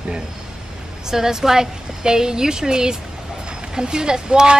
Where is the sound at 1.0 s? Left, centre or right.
Centre.